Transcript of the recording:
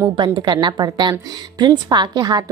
मुंह बंद करना पड़ता है। प्रिंस फा के हाथ।